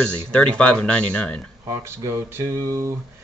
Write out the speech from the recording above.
Jersey, 35 of 99. Hawks go to.